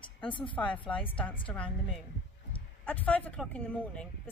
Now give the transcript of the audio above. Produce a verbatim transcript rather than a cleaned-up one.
And some fireflies danced around the moon. At five o'clock in the morning, the